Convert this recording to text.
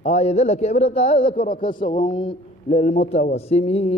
Aayada laka ibra qaadada koro ka sugan lilmutawasimiin.